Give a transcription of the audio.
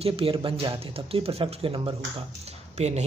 के पेयर बन जाते हैं, तब तो ये perfect square number होगा। पेयर नहीं।